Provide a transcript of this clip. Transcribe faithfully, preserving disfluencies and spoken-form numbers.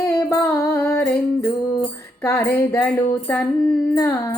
ಬಾರೆಂದು ಕರೆದಳು ತನ್ನ.